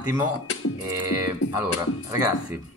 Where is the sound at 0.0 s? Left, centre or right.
Centre.